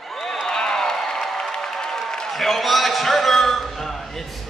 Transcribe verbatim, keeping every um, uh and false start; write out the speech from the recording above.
Kelby Turner. Uh, it's.